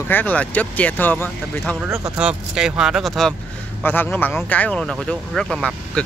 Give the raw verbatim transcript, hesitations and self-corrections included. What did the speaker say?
Khác là chớp tre thơm á, tại vì thân nó rất là thơm, cây hoa rất là thơm và thân nó bằng ngón cái luôn nè cô chú, rất là mập, cực.